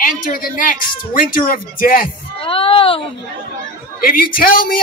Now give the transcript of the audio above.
Enter the next winter of death. Oh. If you tell me